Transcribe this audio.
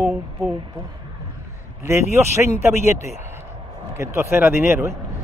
Pum, pum, pum. Le dio 60 billetes, que entonces era dinero, ¿eh?